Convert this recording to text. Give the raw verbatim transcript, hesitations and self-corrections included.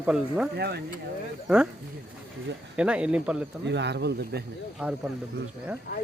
పళ్ళు ఏనా ఎన్ని పళ్ళు ఎత్తున్నా? ఇవి ఆరు పళ్ళు దెబ్బేసినాయి. ఆరు పళ్ళు దెబ్బేసినాయా?